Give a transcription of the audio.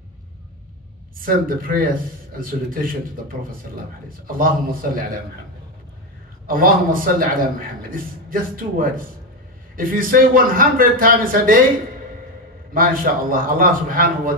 Send the prayers and salutation to the Prophet sallallahu alaihi wasallam. Allahumma salli ala Muhammad. Allahumma salli ala Muhammad. It's just two words. If you say 100 times a day, MashaAllah, Allah subhanahu wa